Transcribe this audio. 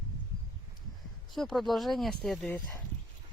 Все, продолжение следует.